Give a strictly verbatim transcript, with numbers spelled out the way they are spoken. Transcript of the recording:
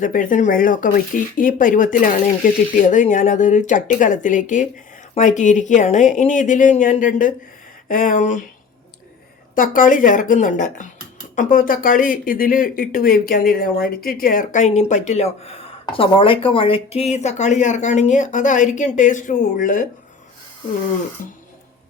അപ്പോഴത്തേനും വെള്ളമൊക്കെ വറ്റി ഈ പരുവത്തിലാണ് എനിക്ക് കിട്ടിയത്. ഞാനതൊരു ചട്ടിക്കലത്തിലേക്ക് മാറ്റിയിരിക്കുകയാണ്. ഇനി ഇതിൽ ഞാൻ രണ്ട് തക്കാളി ചേർക്കുന്നുണ്ട്. അപ്പോൾ തക്കാളി ഇതിൽ ഇട്ട് വേവിക്കാൻ തീരുന്നത് വഴറ്റി ചേർക്കാൻ ഇനിയും പറ്റില്ല. സവാളയൊക്കെ വഴറ്റി തക്കാളി ചേർക്കുകയാണെങ്കിൽ അതായിരിക്കും ടേസ്റ്റ് കൂടുതൽ.